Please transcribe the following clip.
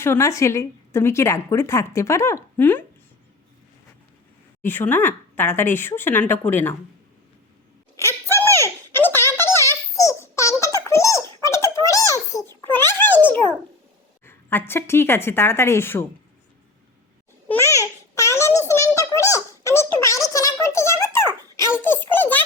সোনা ছেলে, তুমি কি রাগ করে থাকতে পারো? হুম, সোনা, তাড়াতাড়ি এসো, স্নানটা করে নাও। আচ্ছা মা, আমি তাড়াতাড়ি আসছি। প্যান্টটা তো খুলে, ওটা তো পরে আছি, খোলা হয়নি গো। আচ্ছা ঠিক আছে, তাড়াতাড়ি এসো। মা, তাহলে আমি স্নানটা করে আমি একটু বাইরে খেলা করতে যাবো তো, আজ তো স্কুলে।